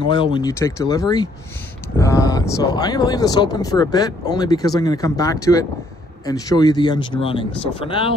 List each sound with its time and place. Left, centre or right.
0.0 s speech: centre